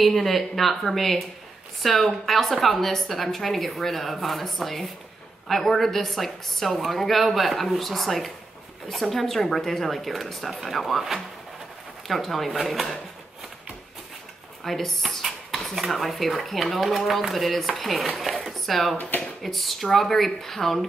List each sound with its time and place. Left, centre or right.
0.0 s a woman's voice: centre
14.6 s a woman's voice: centre
18.9 s speech: left
19.4 s a woman's voice: centre